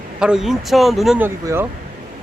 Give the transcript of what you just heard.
바로 인천 논현역이고요.